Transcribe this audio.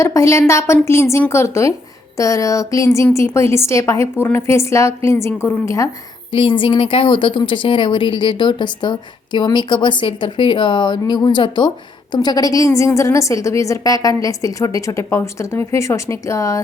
तर पहिल्यांदा आपण क्लिन्झिंग करतोय. तर क्लिन्झिंगची पहिली स्टेप आहे, पूर्ण फेसला क्लिन्झिंग करून घ्या. क्लिन्झिंगने काय होतं, तुमच्या चेहऱ्यावरील जे डर्ट असतं किंवा मेकअप असेल तर निघून जातो. तुमच्याकडे क्लिन्झिंग जर नसेल, तुम्ही जर पॅक आणले असतील छोटे छोटे पाऊच, तर तुम्ही फेसवॉशने.